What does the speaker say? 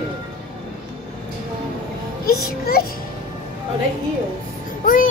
It's good. Oh, they heels.